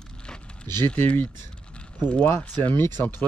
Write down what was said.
GT8 courroie, c'est un mix entre